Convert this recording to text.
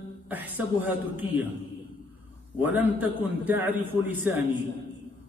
أحسبها تركية، ولم تكن تعرف لساني.